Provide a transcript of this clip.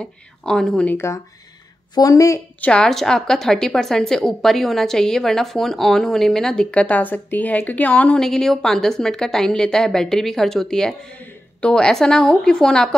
On होने का। Phone में चार्ज आपका 30% से ऊपर ही होना चाहिए, वरना फ़ोन ऑन होने में ना दिक्कत आ सकती है, क्योंकि ऑन होने के लिए वो 5-10 मिनट का टाइम लेता है, बैटरी भी खर्च होती है। तो ऐसा ना हो कि फ़ोन आपका